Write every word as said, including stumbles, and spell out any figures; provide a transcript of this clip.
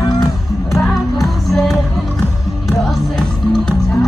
Da consejos, los escucha.